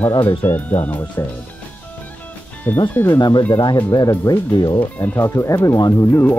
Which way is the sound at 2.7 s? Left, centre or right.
Left.